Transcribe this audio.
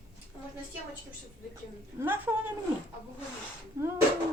А можна сімочки все туди кинути. На що вони мені? Або горішки.